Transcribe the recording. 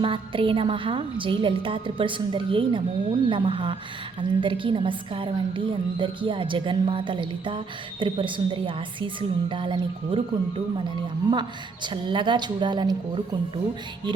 మాత్రే నమః. జై లలితా త్రిపుర సుందర్యై నమో నమః. అందరికీ నమస్కారం అండి. అందరికీ ఆ జగన్మాత లలితా త్రిపుర సుందరి ఆశీస్సులు ఉండాలని కోరుకుంటూ, మనని అమ్మ చల్లగా చూడాలని కోరుకుంటూ, ఈ